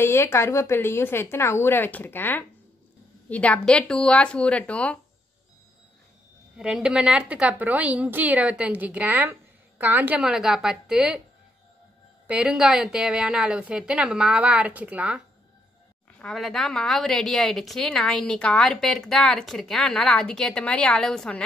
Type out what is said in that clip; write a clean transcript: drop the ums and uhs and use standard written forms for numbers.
கருவேப்பிலையும் சேர்த்து நான் ஊற வச்சுருக்கேன். இது அப்படியே 2 ஹவர்ஸ் ஊறட்டும். 2 மணி நேரத்துக்கு அப்புறம் இஞ்சி 25 கிராம், காஞ்ச மிளகா 10, பெருங்காயம் தேவையான அளவு சேர்த்து நம்ம மாவாக அரைச்சிக்கலாம். அவ்வளோதான், மாவு ரெடி ஆயிடுச்சு. நான் இன்றைக்கி 6 பேருக்கு தான் அரைச்சிருக்கேன். அதனால் அதுக்கேற்ற மாதிரி அளவு சொன்னேன்.